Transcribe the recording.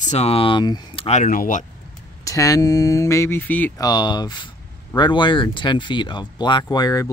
Some, I don't know what, 10 maybe feet of red wire and 10 feet of black wire, I believe.